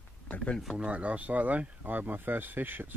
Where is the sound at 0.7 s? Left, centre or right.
Right.